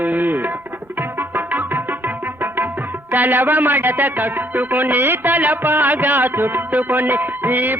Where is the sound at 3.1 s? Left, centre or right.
Right.